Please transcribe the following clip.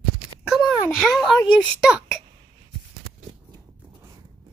Come on, how are you stuck?